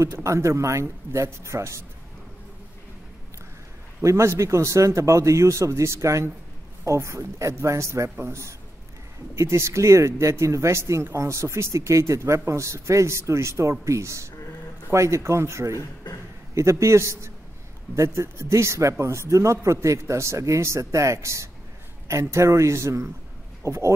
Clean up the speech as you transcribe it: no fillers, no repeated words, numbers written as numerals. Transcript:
Would undermine that trust. We must be concerned about the use of this kind of advanced weapons. It is clear that investing on sophisticated weapons fails to restore peace. Quite the contrary. It appears that these weapons do not protect us against attacks and terrorism of all.